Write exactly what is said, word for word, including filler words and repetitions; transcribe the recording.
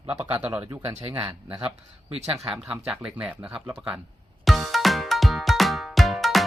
รับประกันตลอดอายุการใช้งานนะครับ มีดช่างขามทำจากเหล็กแหนบนะครับ รับประกัน